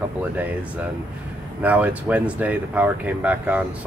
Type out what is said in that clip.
Couple of days, and now it's Wednesday, the power came back on. So.